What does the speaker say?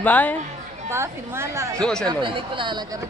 Vaya. Va a filmar la película de la carreta.